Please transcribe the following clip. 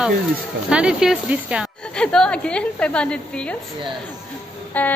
Discount. 100 fils discount. Ito again, 500 fils. Yes.